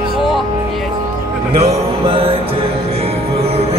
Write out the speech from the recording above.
О, есть. No, my deliverer.